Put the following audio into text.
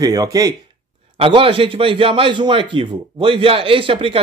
Ok? Agora a gente vai enviar mais um arquivo. Vou enviar esse aplicativo.